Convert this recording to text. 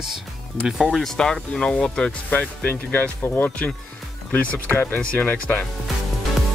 Before you start, you know what to expect. Thank you guys for watching. Please subscribe and see you next time.